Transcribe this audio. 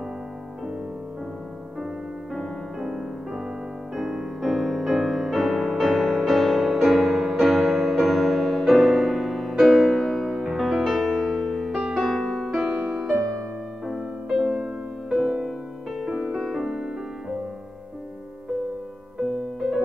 (no speech)